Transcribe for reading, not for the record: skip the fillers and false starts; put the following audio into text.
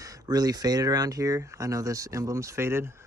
Really faded around here. I know this emblem's faded.